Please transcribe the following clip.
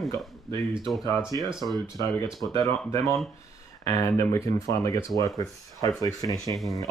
We've got these door cards here, so today we get to put them on, and then we can finally get to work with hopefully finishing